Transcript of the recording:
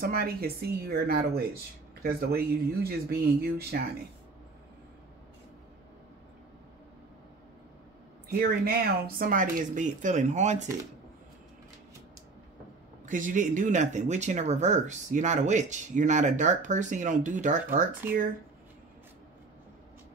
Somebody can see you are not a witch because the way you just being you shining. Here and now, somebody is feeling haunted because you didn't do nothing. Witch in the reverse. You're not a witch. You're not a dark person. You don't do dark arts here.